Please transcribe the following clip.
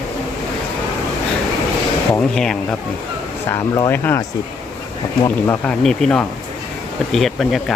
ของแห้งครับนี่350บักม่วงหิมพานต์นี่พี่น้อง ปฏิเหตุบรรยากาศ